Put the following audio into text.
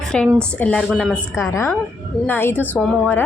Friends, ಎಲ್ಲರಿಗೂ ನಮಸ್ಕಾರ. ಇದು ಸೋಮವಾರ.